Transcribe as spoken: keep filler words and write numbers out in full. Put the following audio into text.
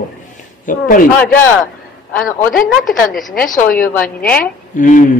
やっぱり、うん、あ、じゃあ、あの、お出になってたんですね、そういう場にね。うん。